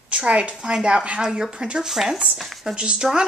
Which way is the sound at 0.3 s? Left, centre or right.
Right.